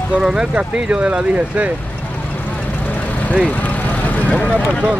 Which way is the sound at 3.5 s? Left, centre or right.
Left.